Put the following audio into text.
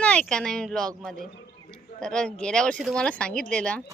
एका नवीन ब्लॉगमध्ये. तर गेल्या वर्षी तुम्हाला सांगितलेलं.